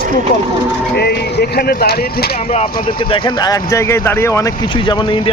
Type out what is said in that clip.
প্রকল্প। এই এখানে দাঁড়িয়ে থেকে আমরা আপনাদেরকে দেখেন এক জায়গায় দাঁড়িয়ে অনেক কিছুই, যেমন ইন্ডিয়া।